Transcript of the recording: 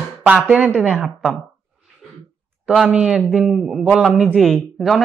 পা টেনে টেনে হাঁটতাম। তো আমি একদিন বললাম নিজেই যে অনেক।